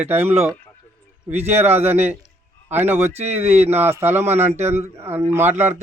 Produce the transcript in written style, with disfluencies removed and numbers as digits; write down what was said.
టైంలో విజయరాజ్ అని ఆయన వచ్చి ఇది నా స్థలం అని అంటే మాట్లాడితే.